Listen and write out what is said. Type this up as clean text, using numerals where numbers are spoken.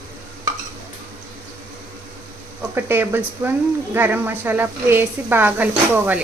1 table spoon garam masala వేసి బాగా కలుపుకోవాలి.